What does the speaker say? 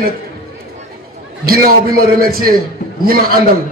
Ginnaaw bi ma remercier ñi ma àndal.